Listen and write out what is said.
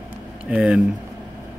And